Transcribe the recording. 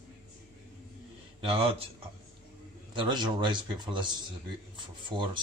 Now, the original recipe for this is for 4